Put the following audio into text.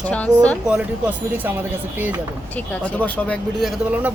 সকল কোয়ালিটির কসমেটিক্স আমাদের কাছে পেয়ে যাবেন। ঠিক আছে। অথবা সব এক ভিডিও দেখাতে পারলাম না।